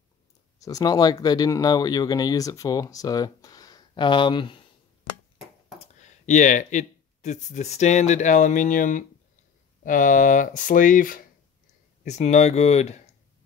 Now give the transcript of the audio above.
So it's not like they didn't know what you were going to use it for. So, yeah, it's the standard aluminium sleeve is no good.